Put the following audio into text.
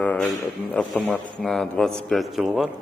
Автомат на 25 кВт.